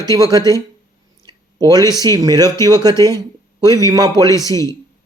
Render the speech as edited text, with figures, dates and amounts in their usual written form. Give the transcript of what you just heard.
વખતે, પોલિસી મેળવતી વખતે, કોઈ વીમા પોલિસી.